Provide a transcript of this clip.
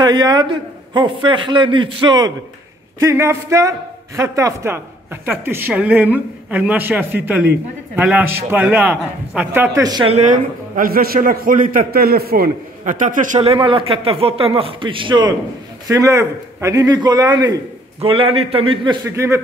צייד הופך לניצוד. טינפת, חטפת. אתה תשלם על מה שעשית לי, על ההשפלה. אתה תשלם על זה שלקחו לי את הטלפון. אתה תשלם על הכתבות המכפישות. שים לב, אני מגולני. גולני תמיד משיגים את